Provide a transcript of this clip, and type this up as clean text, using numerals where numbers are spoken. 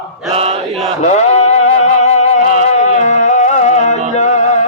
لا إله. لا.